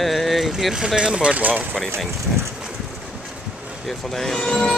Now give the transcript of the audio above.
Beautiful day on the boardwalk. What do you think? Beautiful day on the boardwalk.